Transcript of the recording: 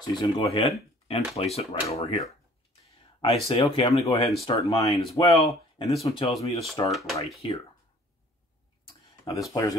So he's going to go ahead and place it right over here. I say, okay, I'm going to go ahead and start mine as well. And this one tells me to start right here. Now this player is